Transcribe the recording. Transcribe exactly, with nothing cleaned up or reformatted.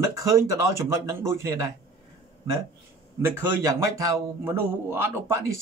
នឹកឃើញទៅដល់ចំណុចហ្នឹងដូចគ្នាដែរណា។ នឹកឃើញយ៉ាងម៉េចថាមនុស្សអត់ឧបនិ